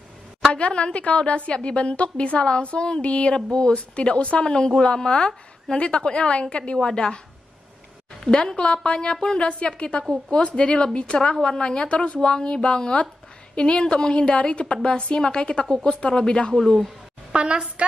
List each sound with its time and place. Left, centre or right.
0.6 s a woman's voice: left
8.2 s a woman's voice: centre
15.6 s speech: centre
15.9 s a woman's voice: left
16.5 s speech: centre
17.3 s a sound: right